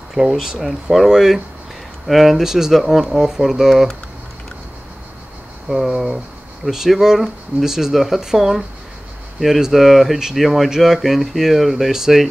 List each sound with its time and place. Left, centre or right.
0.1 s speech: centre
2.8 s speech: centre
3.1 s speech: centre
5.7 s speech: centre